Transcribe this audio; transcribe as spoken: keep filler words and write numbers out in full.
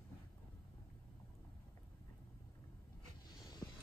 (no speech)